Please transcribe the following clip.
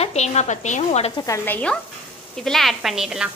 தேங்காய் பத்தையும் உடச்ச கடலையும் இதில் ஆட் பண்ணிடலாம்.